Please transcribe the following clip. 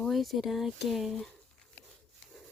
ย เสียดายแก่